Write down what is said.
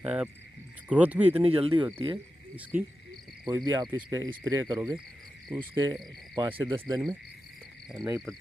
Growth भी इतनी जल्दी होती है इसकी, कोई भी आप इस पर स्प्रे करोगे तो उसके 5 से 10 दिन में नई पत्ती।